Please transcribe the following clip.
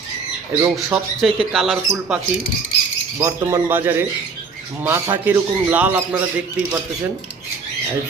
এবং সবচাইতে কালারফুল পাখি বর্তমান বাজারে। মাথা কীরকম লাল আপনারা দেখতেই পারতেছেন।